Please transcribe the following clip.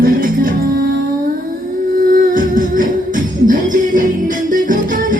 భజరే Nandagopala.